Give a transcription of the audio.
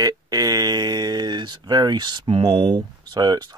It is very small, so it's